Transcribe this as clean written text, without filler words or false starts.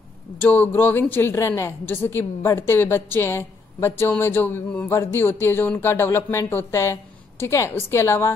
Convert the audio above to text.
जो growing children है, जैसे कि बढ़ते हुए बच्चे हैं, बच्चों में जो वृद्धि होती है, जो उनका डेवलपमेंट होता है, ठीक है। उसके अलावा।